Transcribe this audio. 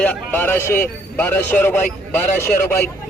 1200, 1200 रुपये, 1200 रुपये.